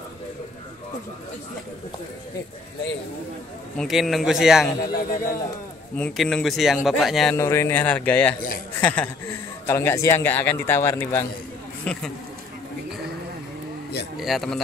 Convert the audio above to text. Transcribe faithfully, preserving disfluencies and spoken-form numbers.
Mungkin nunggu siang. Mungkin nunggu siang bapaknya nurunin harga ya. Ya. Kalau nggak siang nggak akan ditawar nih Bang. Ya, ya teman-teman.